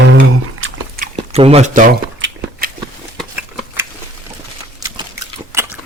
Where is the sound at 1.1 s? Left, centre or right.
Centre.